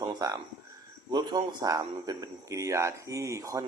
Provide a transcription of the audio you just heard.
ช่อง 3 verb ช่อง 3 มันเป็นกริยาที่ค่อน